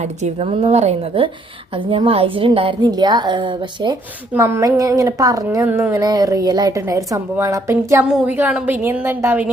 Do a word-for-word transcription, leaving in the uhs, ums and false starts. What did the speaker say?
ആടുജീവിതം എന്ന് പറയുന്നത്. അത് ഞാൻ വായിച്ചിട്ടുണ്ടായിരുന്നില്ല. പക്ഷേ മമ്മ ഇങ്ങനെ ഇങ്ങനെ പറഞ്ഞു തന്നു, ഇങ്ങനെ റിയൽ ആയിട്ടുണ്ടായ ഒരു സംഭവമാണ്. അപ്പം എനിക്ക് ആ മൂവി കാണുമ്പോൾ ഇനി എന്താ ഉണ്ടാവും, ഇനി.